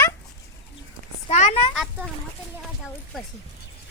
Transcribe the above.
તાના. આ તો હમાસર લેવા જવું જ પડશે.